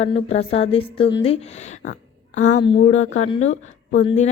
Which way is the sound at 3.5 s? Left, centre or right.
Left.